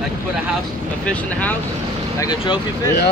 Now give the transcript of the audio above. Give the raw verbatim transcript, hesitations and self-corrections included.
Like put a house, a fish in the house, like a trophy fish.